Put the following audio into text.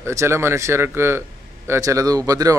ചില മനുഷ്യർക്ക് ചിലത് ഉപദ്രവം.